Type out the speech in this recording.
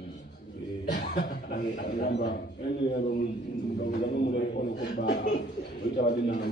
Agamba babuzamu mulekona ko bba oli tabadde.